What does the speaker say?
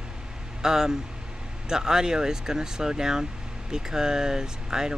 The audio is going to slow down because I don't.